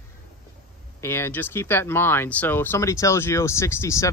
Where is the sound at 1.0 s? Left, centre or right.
Centre.